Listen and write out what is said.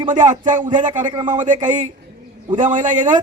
मध्ये आजच्या उद्याच्या कार्यक्रमामध्ये काही उद्या महिला येणार.